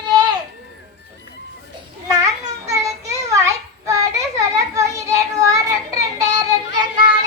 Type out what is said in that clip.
நான் உங்களுக்கு வாய்ப்பாடு சொல்ல போகிறேன். ஓ 2 2 2 4.